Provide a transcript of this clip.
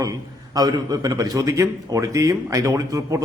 അവർ പിന്നെ പരിശോധിക്കും, ഓഡിറ്റ് ചെയ്യും. അതിന്റെ ഓഡിറ്റ് റിപ്പോർട്ട്.